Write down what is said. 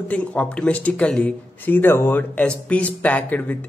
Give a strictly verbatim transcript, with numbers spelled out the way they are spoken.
Think optimistically, see the world as peace packed with.